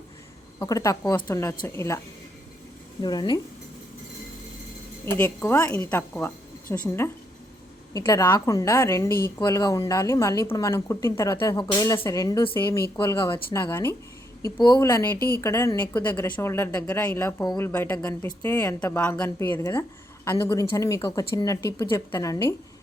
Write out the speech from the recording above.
ఒకటి తక్కువ వస్తుండొచ్చు. ఇలా చూడండి, ఇది ఎక్కువ, ఇది తక్కువ, చూసిండ్రా? ఇట్లా రాకుండా రెండు ఈక్వల్గా ఉండాలి. మళ్ళీ ఇప్పుడు మనం కుట్టిన తర్వాత ఒకవేళ రెండు సేమ్ ఈక్వల్గా వచ్చినా కానీ ఈ పోగులు అనేటివి ఇక్కడ నెక్ దగ్గర, షోల్డర్ దగ్గర ఇలా పోగులు బయటకు కనిపిస్తే ఎంత బాగా కనిపించదు కదా. అందు గురించి అని మీకు ఒక చిన్న టిప్ చెప్తానండి.